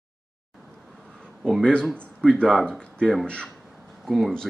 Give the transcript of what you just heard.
O mesmo cuidado que temos com os